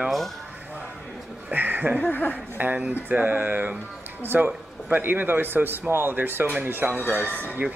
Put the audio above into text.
And so, but even though it's so small, there's so many genres. You